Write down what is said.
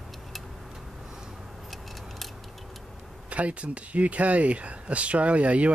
Patent UK, Australia,